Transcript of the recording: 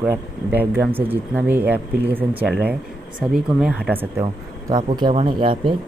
Background से जितना भी एप्लीकेशन चल रहा है सभी को मैं हटा सकता हूँ। तो आपको क्या करना है, यहाँ पे।